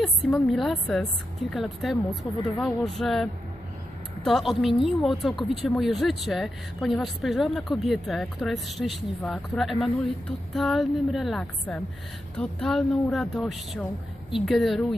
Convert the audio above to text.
Simon Milases kilka lat temu spowodowało, że to odmieniło całkowicie moje życie, ponieważ spojrzałam na kobietę, która jest szczęśliwa, która emanuje totalnym relaksem, totalną radością i generuje.